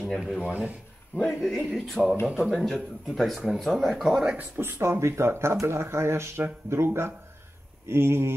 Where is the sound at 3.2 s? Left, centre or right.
Centre.